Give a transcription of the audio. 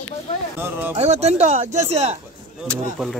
58 అజ్జేసి. 100 రూపాయలు.